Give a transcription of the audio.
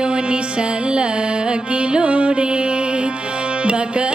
নিশা লাগিল রে। বাঁকা।